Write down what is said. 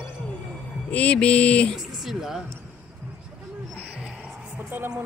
Ibi. Sila. Punta na muna.